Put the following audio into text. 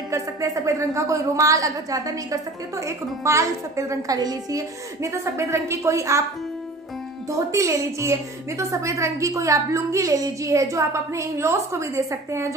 कर सकते हैं। सफेद रंग का कोई रुमाल, अगर ज्यादा नहीं कर सकते तो एक रुमाल सफेद रंग का ले लीजिए, नहीं तो सफेद रंग की कोई आप धोती ले लीजिए, नहीं तो सफेद रंग की कोई आप लुंगी ले लीजिए, जो आप अपने इन लॉज को भी दे सकते हैं, जो।